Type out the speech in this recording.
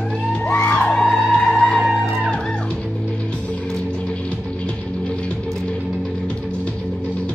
(no speech)